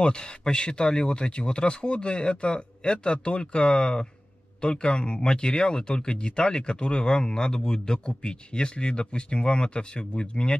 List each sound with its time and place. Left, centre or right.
0.0 s speech: left